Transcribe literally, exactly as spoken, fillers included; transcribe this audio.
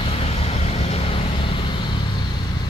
(no speech)